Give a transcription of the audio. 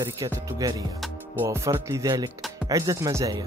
الشركات التجارية، ووفرت لذلك عدة مزايا.